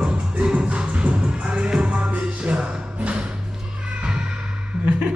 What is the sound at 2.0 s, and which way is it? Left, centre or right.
Music, right.